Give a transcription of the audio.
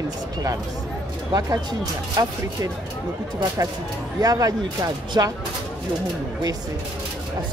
Clubs. Vakachinja African nokuti vakati yava nyika dzva yomunhu wese.